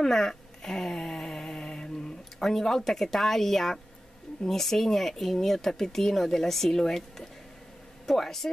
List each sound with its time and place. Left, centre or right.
0.0 s a sound: centre
2.3 s speech: centre
8.1 s speech: centre